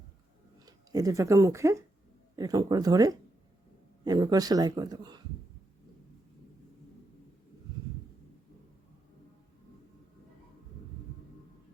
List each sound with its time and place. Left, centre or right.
0.6 s speech: centre